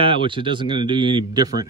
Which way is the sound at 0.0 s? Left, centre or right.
Centre.